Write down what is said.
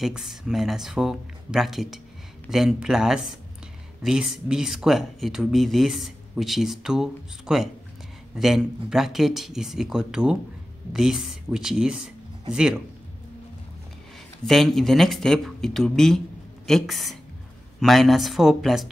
X minus 4 bracket, then plus this b square, it will be this, which is 2 square, then bracket is equal to this, which is 0. Then in the next step it will be x minus 4 plus